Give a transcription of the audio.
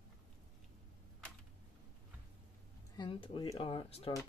And we are start.